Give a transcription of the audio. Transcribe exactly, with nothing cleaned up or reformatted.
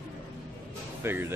Figured.